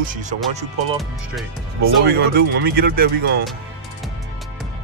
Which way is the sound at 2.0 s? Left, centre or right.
Right.